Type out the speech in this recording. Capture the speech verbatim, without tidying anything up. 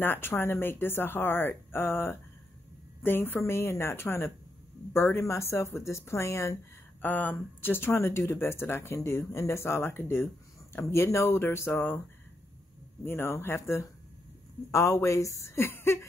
Not trying to make this a hard uh, thing for me and not trying to burden myself with this plan. Um, just trying to do the best that I can do, and that's all I can do. I'm getting older, so, you know, have to always.